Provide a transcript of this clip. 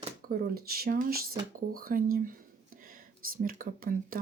Король чаш, закохані, восьмірка.